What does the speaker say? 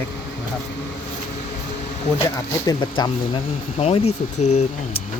นะครับ ควรจะอัดให้เป็นประจำเลยนะน้อยที่สุดคือ